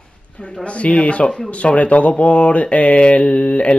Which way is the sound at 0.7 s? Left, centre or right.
Left.